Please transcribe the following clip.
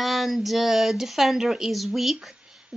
And defender is weak.